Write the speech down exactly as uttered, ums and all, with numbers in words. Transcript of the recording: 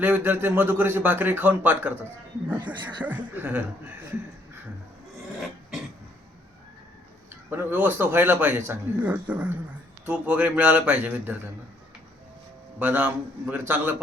विद्यार्थी मधुकरीची भाकरी खाऊन पाठ करतात. पण व्यवस्था व्हायला पाहिजे चांगली. व्यवस्था व्हायला पाहिजे. तूप वगैरे मिळालं पाहिजे विद्यार्थ्यांना, बदाम वगैरे चांगलं.